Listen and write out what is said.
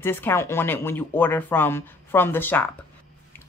Discount on it when you order from the shop.